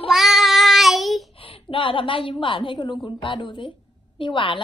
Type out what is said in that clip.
Bye. โนอาทำหน้ายิ้มหวานให้คุณลุงคุณป้าดูสิ นี่หวาน.